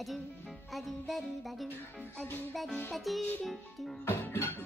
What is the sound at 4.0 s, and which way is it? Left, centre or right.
Music, left.